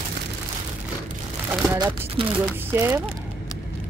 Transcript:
On a la petite montgolfière.